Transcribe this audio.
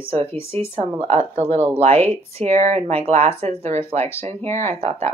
So if you see some of the little lights here in my glasses, the reflection here, I thought that